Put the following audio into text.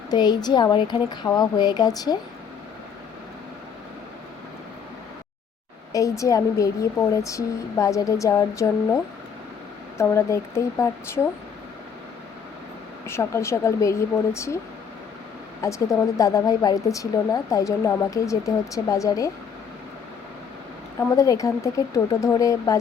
তো এই যে আমার এখানে খাওয়া হয়ে গেছে। এই যে আমি বেরিয়ে পড়েছি বাজারে যাওয়ার জন্য, তোমরা দেখতেই পাচ্ছ সকাল সকাল বেরিয়ে পড়েছি। আজকে তোমাদের দাদাভাই বাড়িতে ছিল না, তাই জন্য আমাকেই যেতে হচ্ছে বাজারে। আমাদের এখান থেকে টোটো ধরে।